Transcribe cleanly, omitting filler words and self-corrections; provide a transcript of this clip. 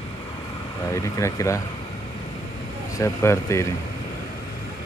Nah, ini kira-kira seperti ini.